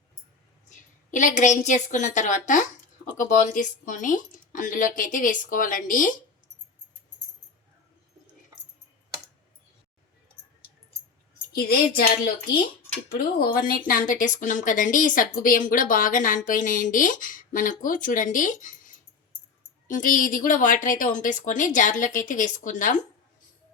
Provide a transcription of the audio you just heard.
ఇలా గ్రైండ్ చేసుకున్న తర్వాత ఒక బౌల్ తీసుకొని అందులోకి అయితే వేసుకోవాలండి. ఇదే జార్లోకి ఇప్పుడు ఓవర్ నైట్ నానబెట్టేసుకున్నాం కదండి. ఈ సగ్గు బియ్యం కూడా బాగా నానిపోయినాయండి మనకు, చూడండి. ఇంకా ఇది కూడా వాటర్ అయితే వంపేసుకొని జార్లోకి అయితే వేసుకుందాం.